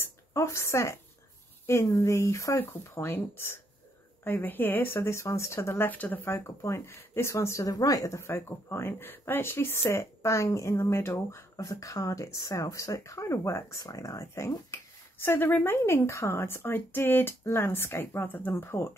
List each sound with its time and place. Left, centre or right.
0.0 s a woman's voice: left
2.6 s speech: left